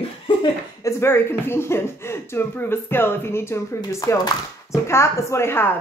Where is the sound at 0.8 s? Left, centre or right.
Left.